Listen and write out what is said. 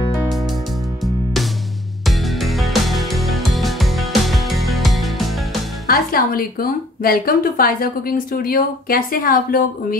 अस्सलाम वालेकुम, welcome to Faiza cooking studio. कैसे हैं आप लोग? उम्मीद